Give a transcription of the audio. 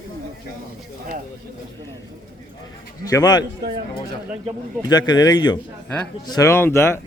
Kemal. Bir dakika, nereye gidiyorsun? He? Saruhan'da.